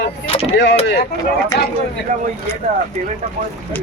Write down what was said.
হবে।